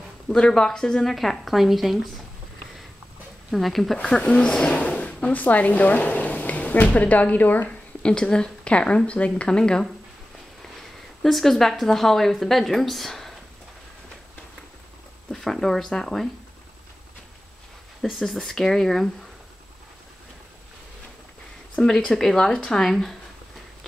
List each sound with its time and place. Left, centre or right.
0.3 s speech: centre
1.1 s a woman's voice: centre
3.5 s a woman's voice: centre
4.0 s speech: left
8.0 s speech: centre
10.6 s speech: centre
15.3 s speech: centre
18.0 s speech: centre
21.7 s speech: centre